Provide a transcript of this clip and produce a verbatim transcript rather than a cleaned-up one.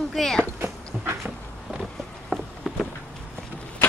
Grill.